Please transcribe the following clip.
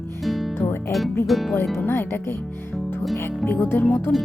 তো এক বিগত বলে তো না এটাকে, তো এক বিগতের মতন।